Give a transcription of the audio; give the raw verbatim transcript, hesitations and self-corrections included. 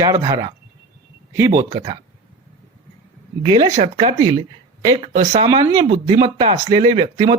विचारधारा ही बोधकथा. गेल्या शतकातील एक असामान्य बुद्धिमत्ता असलेले व्यक्तिमत्व.